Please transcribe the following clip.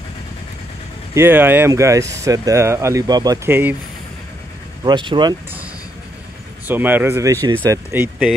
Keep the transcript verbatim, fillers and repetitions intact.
Here I am, guys, at the Alibaba Cave restaurant. So my reservation is at eight thirty.